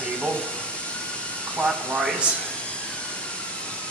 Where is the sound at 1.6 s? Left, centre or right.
Centre.